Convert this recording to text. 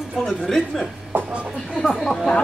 Van het ritme.